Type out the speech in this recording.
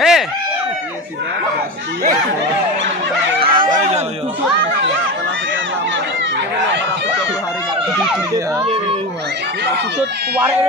Iya. Setelah sekian lama, 520 hari nggak Iya. Sudut.